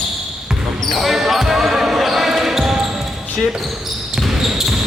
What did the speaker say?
10.